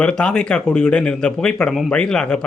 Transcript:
தவெக கொடியுடன் இருந்த புகைப்படமும் வைரலாக.